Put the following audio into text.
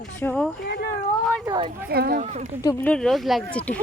টুবলুর রোদ লাগছে।